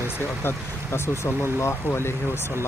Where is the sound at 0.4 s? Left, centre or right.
Left.